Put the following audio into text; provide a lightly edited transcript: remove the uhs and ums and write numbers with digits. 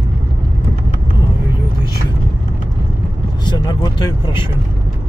Ovi ljudi će se nagutaju prašinu.